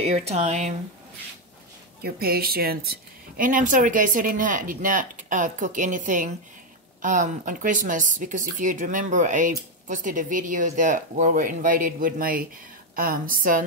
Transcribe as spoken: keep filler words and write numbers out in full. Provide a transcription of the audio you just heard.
Your time, your patience. And I'm sorry guys, I did not, did not uh, cook anything um, on Christmas, because if you'd remember, I posted a video that where we're invited with my um, son.